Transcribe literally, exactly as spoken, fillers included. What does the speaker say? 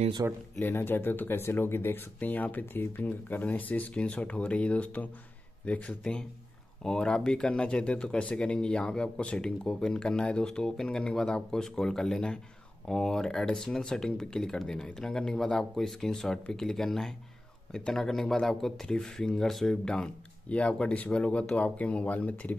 Screenshot लेना चाहते हो तो कैसे लोगे, देख सकते हैं। यहाँ पे थ्री फिंगर करने से स्क्रीनशॉट हो रही है दोस्तों, देख सकते हैं। और आप भी करना चाहते हो तो कैसे करेंगे, यहाँ पे आपको सेटिंग को ओपन करना है दोस्तों। ओपन करने के बाद आपको स्क्रॉल कर लेना है और एडिशनल सेटिंग पे क्लिक कर देना है। इतना करने के बाद आपको स्क्रीनशॉट पे क्लिक करना है। इतना करने के बाद आपको three finger swipe down ये आपका डिसेबल होगा तो आपके मोबाइल में थ्री।